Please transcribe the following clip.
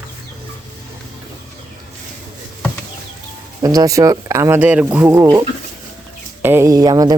দর্শক, আমাদের ঘুঘু এই আমাদের।